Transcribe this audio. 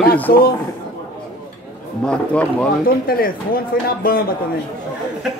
Matou. Matou a bola. Matou no telefone, foi na bamba também.